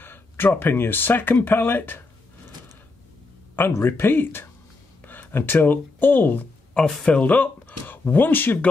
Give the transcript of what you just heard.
Drop in your second pellet and repeat until all are filled up. Once you've got